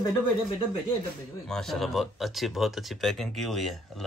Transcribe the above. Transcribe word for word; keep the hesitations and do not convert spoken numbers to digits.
डब्बे डब्बे डब्बे डब्बे। माशाल्लाह, बहुत अच्छी बहुत अच्छी पैकिंग की हुई है। अल्लाह।